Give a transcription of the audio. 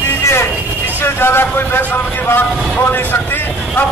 दीजिए, इससे ज्यादा कोई बेशर्म की बात हो नहीं सकती। अब।